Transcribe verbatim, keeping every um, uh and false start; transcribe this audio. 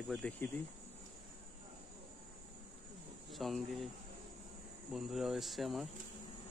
একবার দেখিয়ে দিই, সঙ্গে বন্ধুরাও এসছে আমার।